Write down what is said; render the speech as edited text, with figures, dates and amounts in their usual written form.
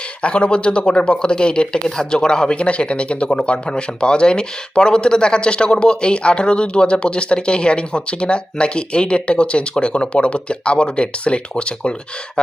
এখনও পর্যন্ত কোর্টের পক্ষ থেকে এই ডেটটাকে ধার্য করা হবে কিনা সেটা নিয়ে কিন্তু কোনো কনফার্মেশন পাওয়া যায়নি। পরবর্তীতে দেখার চেষ্টা করব এই 18/2/2025 তারিখে হিয়ারিং হচ্ছে কিনা, নাকি এই ডেটটাকেও চেঞ্জ করে কোনো পরবর্তী আবারও ডেট সিলেক্ট করছে।